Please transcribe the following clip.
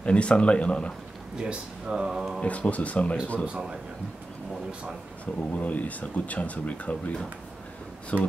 Any sunlight or not? Yes. Exposed to sunlight also. Exposed to sunlight, yeah. Morning sun. So overall, it's a good chance of recovery. So.